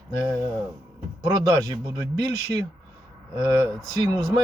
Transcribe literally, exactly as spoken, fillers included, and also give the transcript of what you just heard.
Е, Продажі будуть більші, е, ціну зменшать.